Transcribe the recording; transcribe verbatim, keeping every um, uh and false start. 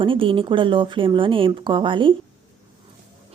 దీన్ని కూడా లో ఫ్లేమ్లోనే వేపుకోవాలి.